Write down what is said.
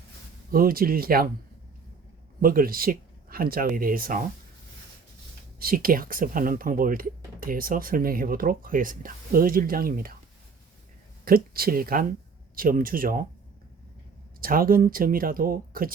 어질량, 먹을 식 한자에 대해서 쉽게 학습하는 방법에 대해서 설명해 보도록 하겠습니다. 어질량입니다. 거칠간 점주죠. 작은 점이라도.